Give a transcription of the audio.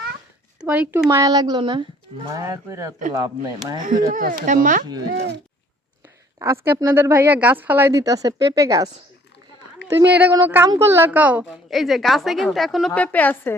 তোমার একটু মায়া লাগলো না? মায়া কইরা তো লাভ নাই, মায়া কইরা তো আজকে হ্যাঁ, মা? ধ্বংসই হইলাম। আজকে আপনাদের ভাইয়া গাছ ফালাই দিতেছে, পেঁপে গাছ। তুমি এটা কোনো কাম করলা কাও? এই যে গাছে কিন্তু এখনো পেঁপে আছে।